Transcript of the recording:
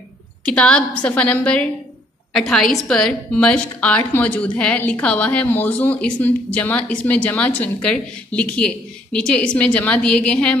किताब सफ़ा नंबर 28 पर मश्क 8 मौजूद है। लिखा हुआ है मौज़ू इसम जमा इसमें जमा चुनकर लिखिए। नीचे इसमें जमा दिए गए हैं।